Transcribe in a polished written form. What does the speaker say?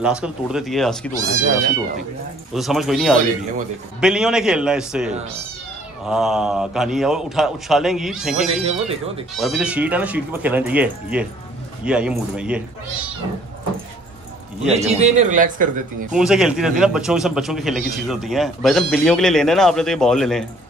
Last का तो तोड़ देती है, हस्की तोड़ देती है, हस्की तोड़ती है, उसे समझ कोई नहीं आ रही। वो देखो। बिल्लियों ने खेलना है इससे। हाँ कहानी है, वो उठा उछालेंगी, फेंकेंगी। वो देखो, वो देखो। और अभी तो शीट है ना, शीट के ऊपर खेलना चाहिए। ये आई है मूड में, ये चीजें इन्हें रिलैक्स कर देती हैं। खून से खेलती रहती है ना, बच्चों के सब बच्चों के खेलने की चीजें होती हैं। भाई साहब बिल्लियों के लिए लेना है ना आपने, तो ये बॉल ले लें।